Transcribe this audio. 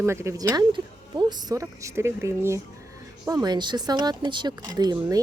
Метрів діаметр по 44 гривні. Поменше салатничок, димний.